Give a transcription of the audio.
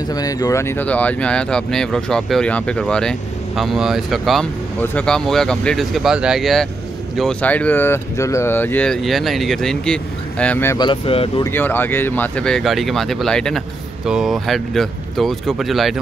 से मैंने जोड़ा नहीं था, तो आज मैं आया था अपने वर्कशॉप पे और यहाँ पे करवा रहे हैं हम इसका काम, और इसका काम हो गया कंप्लीट। इसके बाद रह गया है जो साइड जो ये है ना इंडिकेटर, इनकी मैं बल्ब टूट गया और आगे जो माथे पे, गाड़ी के माथे पे लाइट है ना, तो हेड, तो उसके ऊपर जो लाइट है।